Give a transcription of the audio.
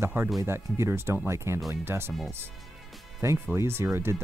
The hard way that computers don't like handling decimals. Thankfully, Zero did.